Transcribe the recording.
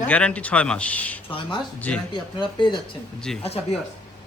Guarantee 6 মাস। 6 মাস guarantee আপনারা পেয়ে যাচ্ছেন। জি। আচ্ছা ভিউয়ার্স।